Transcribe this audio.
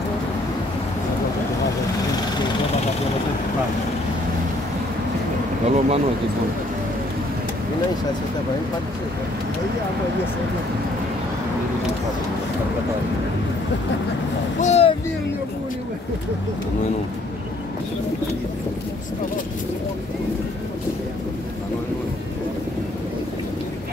Dar luăm la noi, că e bun. Vine aici, se te în parte. Ia, mă, iese, mă. Bă, vin nebunii, mă. La noi nu. La noi nu.